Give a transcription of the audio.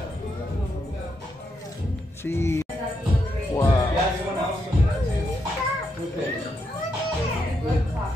Cheese. Wow.